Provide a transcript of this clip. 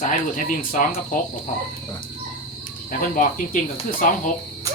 สายหลุดให้วิ่ง2กับ6บ่พอ แต่เพิ่นบอกจริงๆก็คือ26